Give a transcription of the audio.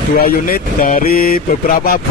Dua unit dari beberapa.